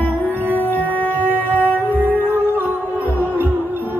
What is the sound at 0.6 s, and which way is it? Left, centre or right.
Music, left.